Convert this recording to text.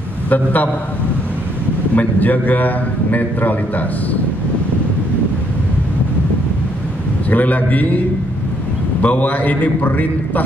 Tetap menjaga netralitas. Sekali lagi, bahwa ini perintah.